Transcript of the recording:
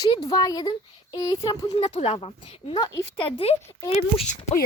3, 2, 1, trampolina to lawa. No i wtedy musi... O.